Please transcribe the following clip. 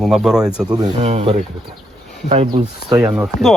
Набирається туди, перекрите. Хай буде стояно відкрито.